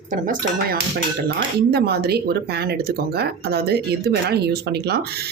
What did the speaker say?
இப்போ நம்ம ஸ்டவ்வை ஆன் பண்ணிவிடலாம். இந்த மாதிரி ஒரு பேன் எடுத்துக்கோங்க. அதாவது எது வேணாலும் நீங்கள் யூஸ் பண்ணிக்கலாம்.